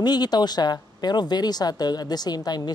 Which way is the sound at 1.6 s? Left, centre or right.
Left.